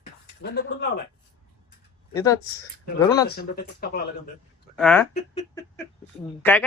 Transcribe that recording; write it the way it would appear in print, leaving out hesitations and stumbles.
गंध कुठून लावलाय? इथंच घरूनच. त्याच्याच कपाळाला गंध. आ? काय?